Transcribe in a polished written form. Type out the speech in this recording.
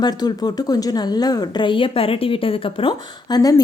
தூள் போட்டு கொஞ்சம் நல்லா ட்ரையாக பெரட்டி விட்டதுக்கப்புறம் அந்த